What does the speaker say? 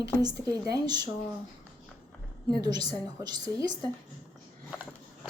Якийсь такий день, що не дуже сильно хочеться їсти.